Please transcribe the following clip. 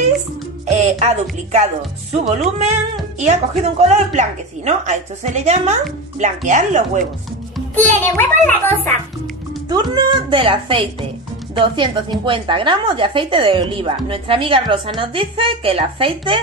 Ha duplicado su volumen y ha cogido un color blanquecino. A esto se le llama blanquear los huevos. Tiene huevos la cosa. Turno del aceite. 250 gramos de aceite de oliva. Nuestra amiga Rosa nos dice que el aceite